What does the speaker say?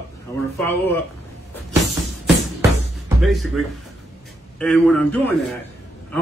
I want to follow up, basically. And when I'm doing that, I